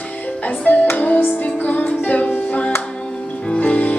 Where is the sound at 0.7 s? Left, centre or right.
Left.